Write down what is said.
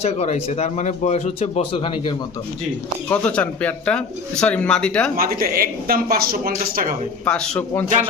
করাইছে, তার মানে বয়স হচ্ছে বছর খানিকের মতো। জি। কত চান পেয়ারটা? সরি, মাদিটা? মাদিটা একদম 550 টাকা ভাই। 550।